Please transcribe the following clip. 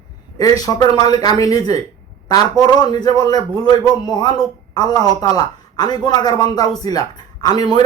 এই শপের মালিক আমি নিজে, তারপরও নিজে বললে ভুল হইব, মহান আল্লাহ তাআলা, আমি গুনাহগার বান্দা উসিলা, আমি।